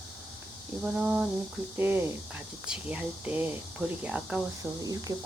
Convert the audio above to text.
이거는 그때 가지치기 할 때 버리기 아까워서 이렇게.